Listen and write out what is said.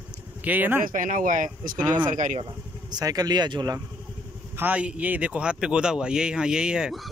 यही है ना? ड्रेस पहना हुआ है स्कूल हाँ। सरकारी वाला। साइकिल लिया, झोला। हाँ यही देखो, हाथ पे गोदा हुआ, यही, हाँ यही है।